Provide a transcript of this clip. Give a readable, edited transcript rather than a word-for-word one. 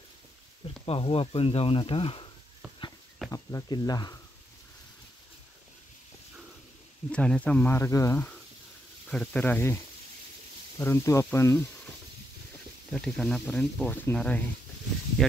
तर पाहू आपण जाऊन आता आपला किल्ला. जाण्याचा मार्ग खडतर आहे, परंतु आपण त्या ठिकाणापर्यंत पोहोचणार आहे. या.